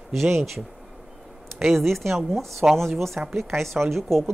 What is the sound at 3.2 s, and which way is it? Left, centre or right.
Speech, right.